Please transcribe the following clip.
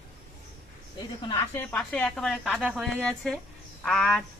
এই দেখুন আশেপাশে একেবারে কাদা হয়ে গেছে। আর